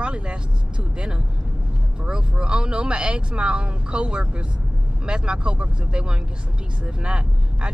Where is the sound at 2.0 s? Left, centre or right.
Right.